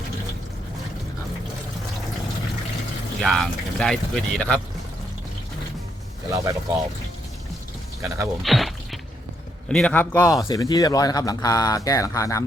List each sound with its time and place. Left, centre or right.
3.2 s speech: centre
6.3 s speech: centre
8.0 s speech: centre
8.4 s a sound: centre
9.6 s speech: centre